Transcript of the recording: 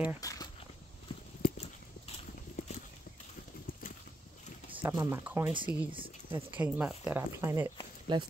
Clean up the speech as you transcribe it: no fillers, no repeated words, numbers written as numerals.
Some of my corn seeds that came up that I planted less